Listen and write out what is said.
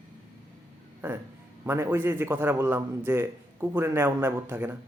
হ্যাঁ, মানে ওই যে যে কথাটা বললাম যে কুকুরের ন্যায় অন্যায় বোধ থাকে না।